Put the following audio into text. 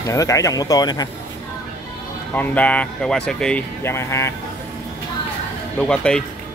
Tất cả dòng mô tô này ha. Honda, Kawasaki, Yamaha, Ducati.